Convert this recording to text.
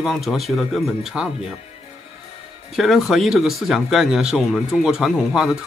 方哲学的根本差别。天人合一这个思想概念是我们中国传统文化的特。